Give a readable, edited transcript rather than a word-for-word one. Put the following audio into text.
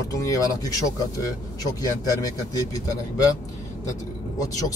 Nyilván, akik sok ilyen terméket építenek be, tehát ott sokszor.